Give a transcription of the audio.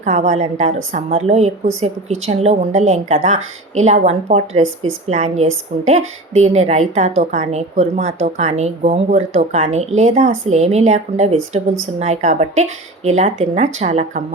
కావాలంటారు. సమ్మర్లో ఎక్కువసేపు కిచెన్లో ఉండలేం కదా. ఇలా one pot recipes plan చేసుకుంటే దీన్ని రైతాతో కానీ, కుర్మాతో కానీ, గోంగూరతో కానీ, లేదా అసలు ఏమీ లేకుండా వెజిటబుల్స్ ఉన్నాయి కాబట్టి ఇలా తిన్నా చాలా కమ్మ.